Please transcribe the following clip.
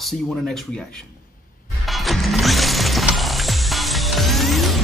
See you on the next reaction.